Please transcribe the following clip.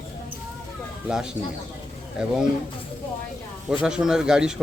লাশ নিয়ে এবং প্রশাসনের গাড়ি।